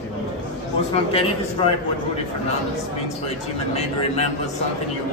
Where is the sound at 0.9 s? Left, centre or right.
Centre.